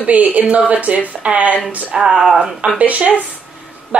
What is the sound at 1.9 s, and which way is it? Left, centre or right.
Speech, centre.